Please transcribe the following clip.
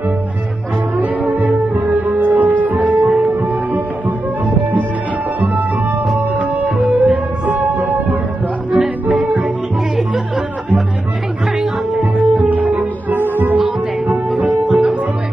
I've been crying all day. I've been crying all day. All day.